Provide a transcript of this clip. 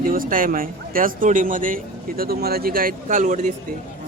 दिवस टाइम आहे. त्याच तोडीमध्ये इथं तुम्हाला जी गाय कालवड दिसते.